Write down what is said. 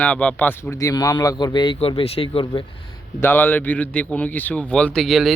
না, বা পাসপোর্ট দিয়ে মামলা করবে, এই করবে সেই করবে। দালালের বিরুদ্ধে কোনো কিছু বলতে গেলে।